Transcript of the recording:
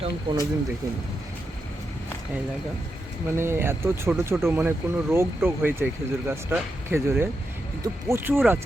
আমি কোনোদিন দেখিনি। এই দেখা, মানে এত ছোট ছোট, মানে কোনো রোগ টোগ হয়েছে খেজুর গাছটা, খেজুরের, কিন্তু প্রচুর আছে।